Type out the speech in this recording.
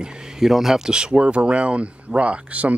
You don't have to swerve around rocks.